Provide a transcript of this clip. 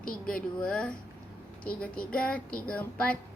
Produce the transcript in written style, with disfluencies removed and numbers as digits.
32, 33, 34.